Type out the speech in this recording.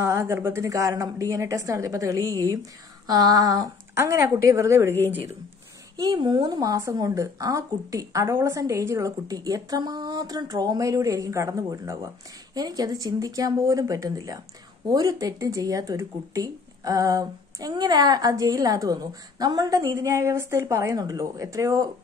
ആ ഗർഭത്തിന് കാരണം DNA test നടത്തിയപ്പോൾ തെളിയുകയും അങ്ങനെ ആ കുട്ടിയെ വെറുതെ വിടുകയും ചെയ്തു. ഈ 3 മാസം കൊണ്ട് ആ കുട്ടി, അഡോളസന്റ് ഏജിലുള്ള കുട്ടി എത്രമാത്രം ട്രോമയിലൂടെ ആയിരിക്കും കടന്നു പോയിട്ടുണ്ടാവുക. എനിക്കത് ചിന്തിക്കാൻ പോലും പറ്റുന്നില്ല. ഒരു തെറ്റും ചെയ്യാത്ത ഒരു കുട്ടി എങ്ങനെ ആ ജയിലിനകത്ത് വന്നു? നമ്മളുടെ നീതിന്യായ വ്യവസ്ഥയിൽ പറയുന്നുണ്ടല്ലോ, എത്രയോ